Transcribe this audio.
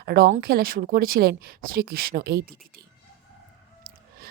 রং খেলা শুরু করেছিলেন শ্রীকৃষ্ণ এই তিথিতে।